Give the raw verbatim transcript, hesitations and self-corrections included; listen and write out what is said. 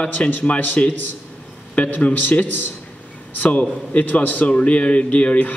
Change my sheets, bedroom sheets. So it was so really, really.